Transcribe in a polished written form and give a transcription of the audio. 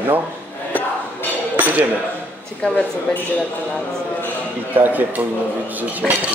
No, jedziemy. Ciekawe, co będzie na kolacji. I takie powinno być życie.